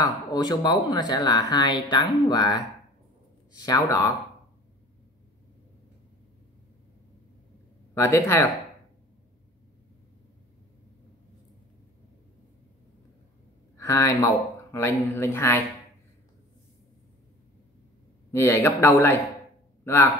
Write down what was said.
Ô số 4 nó sẽ là 2 trắng và 6 đỏ. Và tiếp theo 2 1 lên 2. Như vậy gấp đôi lên, đúng không?